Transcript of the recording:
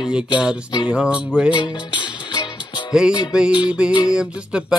You gotta stay hungry. Hey baby, I'm just about.